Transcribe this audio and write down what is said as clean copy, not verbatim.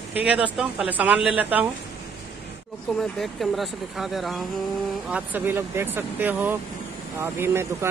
ठीक है दोस्तों, पहले सामान ले लेता हूँ। लोग को मैं बैक कैमरा से दिखा दे रहा हूँ, आप सभी लोग देख सकते हो। अभी मैं दुकान।